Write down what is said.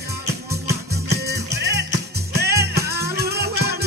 (no speech)